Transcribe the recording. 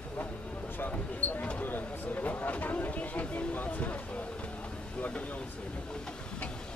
Czarków i Gorencewa. Informacja dla goniących.